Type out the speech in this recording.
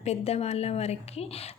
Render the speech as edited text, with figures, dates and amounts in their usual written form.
పెద్దవాళ్ళ వరకు.